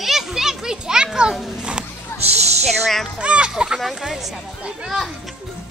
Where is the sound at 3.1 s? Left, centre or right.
Right.